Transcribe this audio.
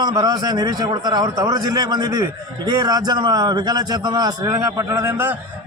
ಒಂದು ಭರವಸೆ ನಿರೀಕ್ಷೆ ಕೊಡ್ತಾರೆ. ಅವ್ರ ತವರು ಜಿಲ್ಲೆಗೆ ಬಂದಿದ್ದೀವಿ. ಇಡೀ ರಾಜ್ಯದ ವಿಕಲಚೇತನ ಶ್ರೀರಂಗಪಟ್ಟಣದಿಂದ.